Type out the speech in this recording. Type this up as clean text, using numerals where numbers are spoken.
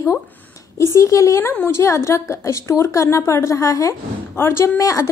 हो। इसी के लिए ना मुझे अदरक स्टोर करना पड़ रहा है। और जब मैं अदरक